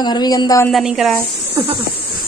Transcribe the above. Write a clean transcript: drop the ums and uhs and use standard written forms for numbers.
घर भी गंदा वंदा नहीं करा है।